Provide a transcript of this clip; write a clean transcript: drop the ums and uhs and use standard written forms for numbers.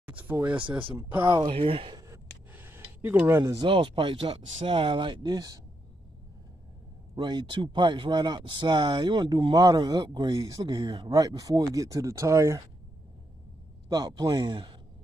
4SS Impala here. You can run the exhaust pipes out the side like this. Run your two pipes right out the side. You want to do modern upgrades. Look at here, right before it get to the tire. Stop playing.